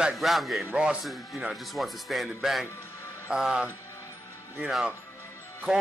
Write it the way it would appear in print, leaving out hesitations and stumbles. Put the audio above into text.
That ground game. Ross, you know, just wants to stand and bang. You know, Cole.